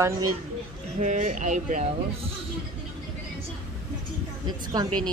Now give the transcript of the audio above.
With her eyebrows. That's combination.